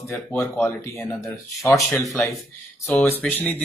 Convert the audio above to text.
Their poor quality and other short shelf life. So especially